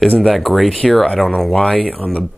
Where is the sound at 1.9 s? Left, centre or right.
Left.